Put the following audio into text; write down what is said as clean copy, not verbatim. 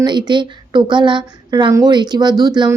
इथे टोकाला रांगोळी किंवा दूध लावून.